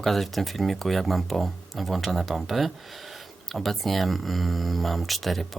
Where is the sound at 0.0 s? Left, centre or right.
Centre.